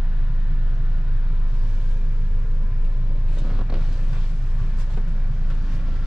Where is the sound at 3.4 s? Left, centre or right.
Centre.